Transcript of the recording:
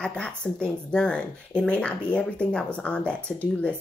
I got some things done. It may not be everything that was on that to-do list.